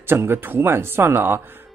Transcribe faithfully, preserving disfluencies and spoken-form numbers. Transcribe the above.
整个涂满算了啊。